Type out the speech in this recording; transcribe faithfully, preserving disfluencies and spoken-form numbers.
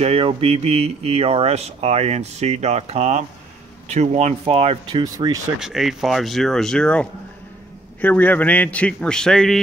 J O B B E R S I N C dot com, two one five, two three six, eight five zero zero. Here we have an antique Mercedes.